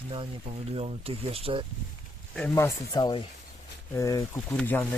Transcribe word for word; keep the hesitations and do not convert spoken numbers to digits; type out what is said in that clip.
Nie powodują tych jeszcze masy całej kukurydzianej.